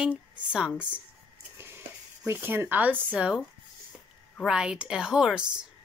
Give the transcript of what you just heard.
Songs. We can also ride a horse.